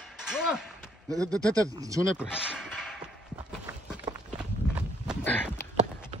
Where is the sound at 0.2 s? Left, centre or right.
Centre.